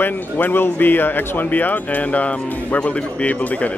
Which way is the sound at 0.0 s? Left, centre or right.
Left.